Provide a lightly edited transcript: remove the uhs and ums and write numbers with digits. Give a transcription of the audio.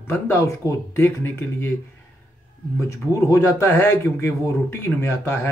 बंदा उसको देखने के लिए मजबूर हो जाता है, क्योंकि वो रूटीन में आता है।